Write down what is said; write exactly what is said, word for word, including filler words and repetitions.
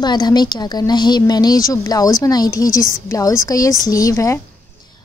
बाद हमें क्या करना है, मैंने ये जो ब्लाउज़ बनाई थी, जिस ब्लाउज़ का ये स्लीव है।